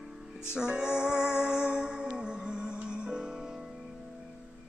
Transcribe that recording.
It's all.